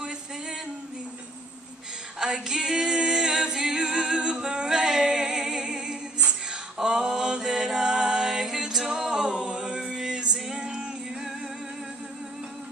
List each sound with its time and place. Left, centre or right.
2.1 s a capella: centre
6.8 s mantra: centre
10.5 s music: centre